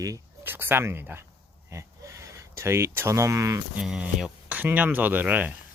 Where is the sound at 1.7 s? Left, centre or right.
Right.